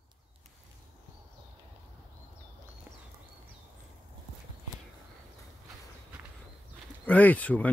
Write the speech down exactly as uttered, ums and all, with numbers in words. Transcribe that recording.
Right, so.